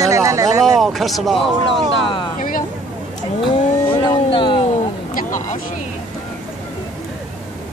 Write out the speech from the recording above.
来了来了，开始了。 올라온다. Here we go. 올라온다.